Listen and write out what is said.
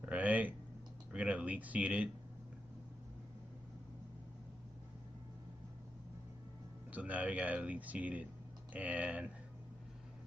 Right? We're gonna Leech Seed it. So now we got Leech Seed it, and